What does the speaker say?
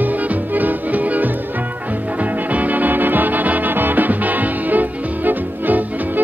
(no speech)